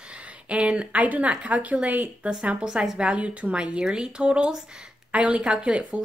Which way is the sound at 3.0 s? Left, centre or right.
Right.